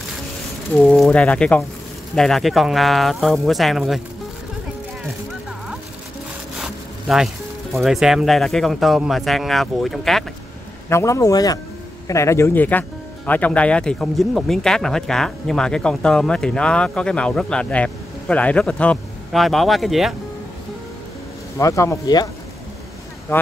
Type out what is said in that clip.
Ồ, đây là cái con tôm của Sang nè mọi người. Đây, mọi người xem, đây là cái con tôm mà Sang vùi trong cát này. Nóng lắm luôn á nha. Cái này nó giữ nhiệt á. Ở trong đây thì không dính một miếng cát nào hết cả. Nhưng mà cái con tôm thì nó có cái màu rất là đẹp, với lại rất là thơm. Rồi bỏ qua cái dĩa. Mỗi con một dĩa. Rồi.